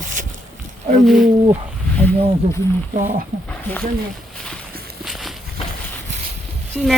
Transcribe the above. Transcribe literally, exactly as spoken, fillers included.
아이고, 안녕하셨습니까? 대전에 시내.